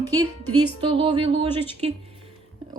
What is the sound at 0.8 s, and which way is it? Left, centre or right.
Speech, centre.